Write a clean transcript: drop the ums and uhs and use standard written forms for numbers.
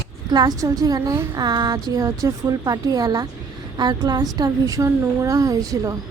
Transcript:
Class চলছে এখানে। আজকে হচ্ছে ফুল পাটিয়ালা, আর ক্লাসটা ভীষণ নোংরা হয়েছিল।